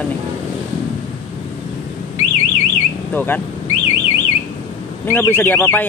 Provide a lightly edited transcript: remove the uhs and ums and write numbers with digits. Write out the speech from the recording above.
Nih. Tuh kan. Ini nggak bisa diapa-apain.